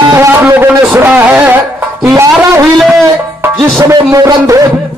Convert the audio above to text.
आप लोगों ने सुना है कि आरा हिले जिसमें मोरंधे।